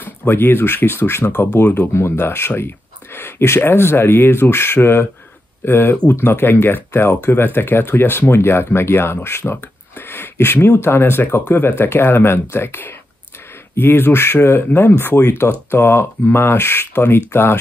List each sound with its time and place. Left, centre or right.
0.0 s speech: left